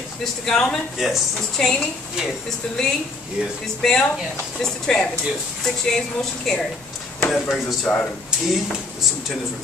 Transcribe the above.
Mr. Gallman? Yes. Ms. Cheney? Yes. Mr. Lee? Yes. Ms. Bell? Yes. Mr. Travis? Yes. 6 yeas, motion carried. And that brings us to item E, the superintendent's report.